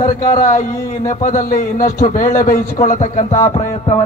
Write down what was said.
ಸರ್ಕಾರ ಈ ನೆಪದಲ್ಲಿ ಇನ್ನಷ್ಟು ಬೇಳೆ ಬೇಯಿಸಿಕೊಳ್ಳತಕ್ಕಂತಹ ಪ್ರಯತ್ನವನ್ನು.